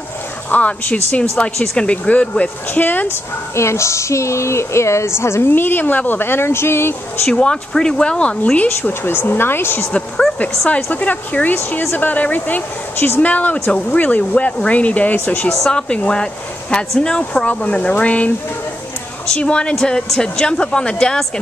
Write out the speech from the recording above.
She seems like she's going to be good with kids, and she has a medium level of energy. She walked pretty well on leash, which was nice. She's the perfect size. Look at how curious she is about everything. She's mellow. It's a really wet, rainy day, so she's sopping wet. Has no problem in the rain. She wanted to jump up on the desk and